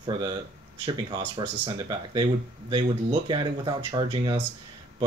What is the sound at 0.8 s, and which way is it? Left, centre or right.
Speech, centre.